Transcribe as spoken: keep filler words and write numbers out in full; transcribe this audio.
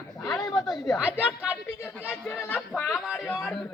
சாலை பார்த்து வச்சுட்டியா? அதான் கட்டிக்கிறதுக்கே சீலை பாவாடையோட.